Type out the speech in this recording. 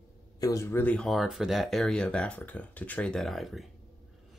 It was really hard for that area of Africa to trade that ivory.